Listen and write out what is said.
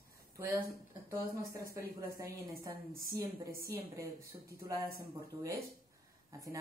Todas nuestras películas también están siempre, siempre subtituladas en portugués. Al final.